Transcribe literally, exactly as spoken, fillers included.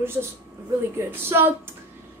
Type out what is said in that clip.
Was just really good. So.